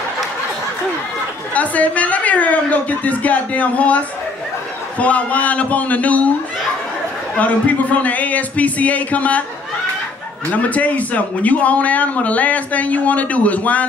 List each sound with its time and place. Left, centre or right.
1.5 s a man's voice: left
7.3 s a man's voice: left
10.5 s a man's voice: left